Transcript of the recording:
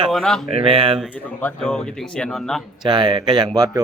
เนาะ แมน คิดถึงบอสโจคิดถึงเซียนนท์เนาะ ใช่ก็อย่างบอสโจ